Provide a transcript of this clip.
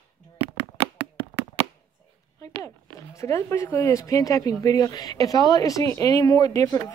Like that. So that's basically this pen tapping video. If I like to see any more different